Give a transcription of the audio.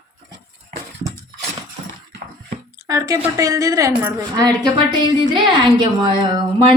ಅಡಿಕೆ ಪಟ್ಟೆ ಇಲ್ದಿದ್ರೆ ಏನು ಮಾಡಬೇಕು? ಅಡಿಕೆ ಪಟ್ಟೆ ಇಲ್ದಿದ್ರೆ ಹಂಗೆ. ಮಣ್ಣು.